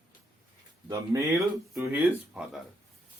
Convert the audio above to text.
The meal to his father.